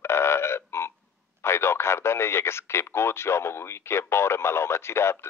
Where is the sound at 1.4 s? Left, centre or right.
Left.